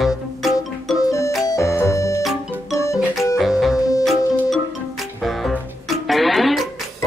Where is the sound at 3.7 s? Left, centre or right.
Left.